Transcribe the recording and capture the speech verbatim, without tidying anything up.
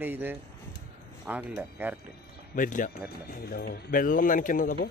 ഇത് ആകില്ല, ക്യാരറ്റ് വരില്ല. വരില്ല. വെള്ളം നനയ്ക്കുന്നത് അപ്പോൾ?